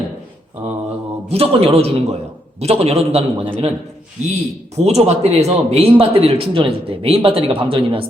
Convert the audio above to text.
무조건 열어주는 거예요. 무조건 열어준다는 건 뭐냐면은 이 보조 배터리에서 메인 배터리를 충전해 줄 때, 메인 배터리가 방전이 났을